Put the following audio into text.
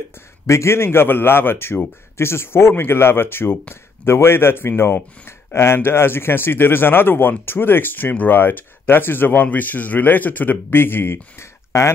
Beginning of a lava tube. This is forming a lava tube, the way that we know. And as you can see, there is another one to the extreme right. That is the one which is related to the biggie. And